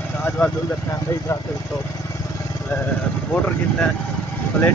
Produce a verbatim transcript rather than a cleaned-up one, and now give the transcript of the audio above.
आज वाल दुल टाइम नहीं जाते तो मोटर कितना है। प्लेट।